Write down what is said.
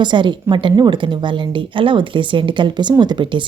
ఒకసారి మటన్ని ఉడకనివ్వాలండి. అలా వదిలేసేయండి, కలిపేసి మూత పెట్టేసి.